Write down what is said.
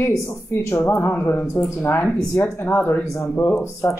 Case of feature 139 is yet another example of structure.